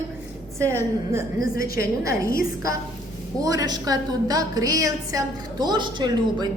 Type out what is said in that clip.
Це незвичайно нарізка, корюшка тут, да, крильця, хто що любить.